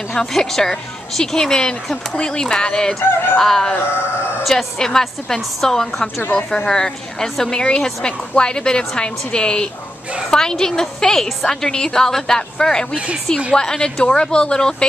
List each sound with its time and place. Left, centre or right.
0.1 s a woman's voice: centre
2.9 s a woman's voice: centre
4.7 s a woman's voice: centre
12.9 s speech: right
13.6 s a woman's voice: centre